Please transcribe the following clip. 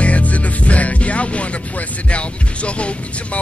In effect. Yeah, I wanna press an album, so hold me to my